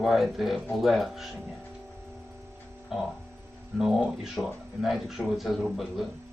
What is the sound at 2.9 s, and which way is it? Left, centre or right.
A man's voice, centre.